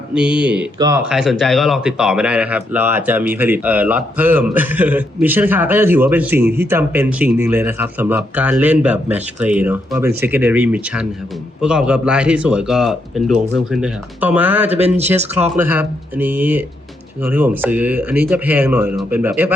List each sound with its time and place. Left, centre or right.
0.1 s speech: centre
14.8 s speech: right
15.4 s speech: centre